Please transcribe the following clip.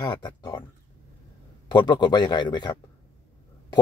ฆ่าตัดตอน ผลปรากฏว่ายังไงรู้ไหมครับ